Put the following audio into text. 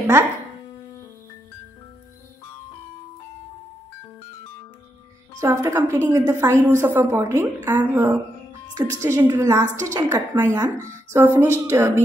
Back. So after completing with the 5 rows of our bordering, I have slip stitch into the last stitch and cut my yarn. So I finished.